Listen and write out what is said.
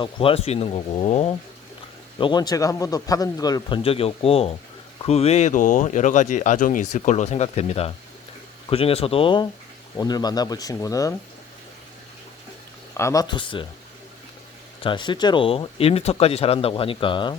구할 수 있는 거고, 요건 제가 한 번도 파는 걸 본 적이 없고 그 외에도 여러 가지 아종이 있을 걸로 생각됩니다. 그 중에서도 오늘 만나볼 친구는 아마투스. 자, 실제로 1m까지 자란다고 하니까.